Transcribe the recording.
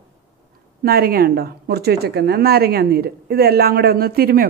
നാരങ്ങ ഉണ്ടോ മുറിച്ച് വെച്ചേക്കുന്ന നാരങ്ങ നീര്, ഇതെല്ലാം കൂടെ ഒന്ന് തിരുമ്മി.